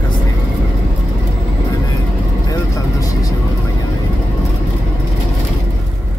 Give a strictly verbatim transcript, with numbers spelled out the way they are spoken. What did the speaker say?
Castillo. Ene.